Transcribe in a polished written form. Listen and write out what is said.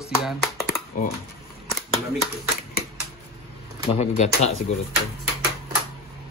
Yan. Oo. Malamig. Makagagata siguro to.